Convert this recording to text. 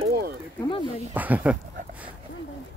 Come on, buddy.